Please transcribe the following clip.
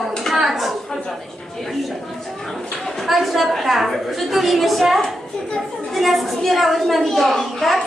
Chodź. Chodź, Żabka, przytulimy się. Ty nas wspierałeś na widowni, tak?